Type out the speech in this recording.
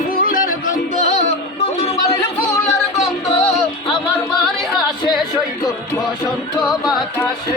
ফুলের গন্ধ, বন্ধুর বাড়ির ফুলের গন্ধ, আমার বাড়ি আসে সইগ বসন্ত বাতাসে।